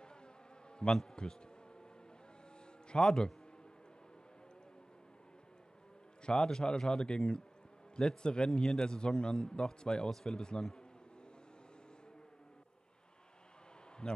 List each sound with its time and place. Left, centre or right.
0.8 s a man's voice: centre
2.9 s a man's voice: centre
6.2 s a man's voice: centre
14.0 s a man's voice: centre